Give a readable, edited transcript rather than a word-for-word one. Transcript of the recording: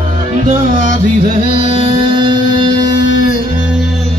ದಾರಿರೇ.